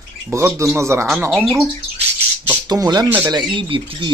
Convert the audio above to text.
بغض النظر عن عمره، بفطمه لما بلاقيه بيبتدي.